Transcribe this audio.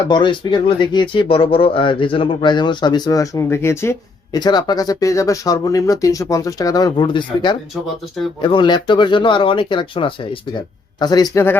বড় স্পিকার গুলো দেখিয়েছি, বড় বড় রিজনেবল প্রাইসের মধ্যে সব স্পিকার দেখিয়েছি। এছাড়া আপনার কাছে পেয়ে যাবে সর্বনিম্ন 350 টাকা দামের ব্লুটুথ স্পিকার। 350 টাকা। এবং ল্যাপটপের জন্য আরো অনেক কালেকশন আছে স্পিকার। তাছাড়া স্ক্রিনে থাকা।